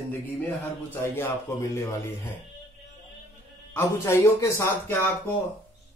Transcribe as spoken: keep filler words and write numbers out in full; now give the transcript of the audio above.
जिंदगी में हर ऊंचाइयां आपको मिलने वाली हैं। अब ऊंचाइयों के साथ क्या आपको।